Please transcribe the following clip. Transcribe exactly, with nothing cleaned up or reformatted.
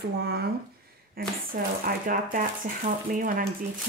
Long. And so I got that to help me when I'm detailing.